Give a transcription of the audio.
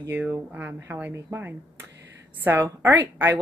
You how I make mine. So, all right, I will.